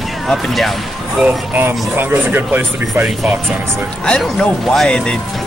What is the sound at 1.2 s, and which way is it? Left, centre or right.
Speech, right.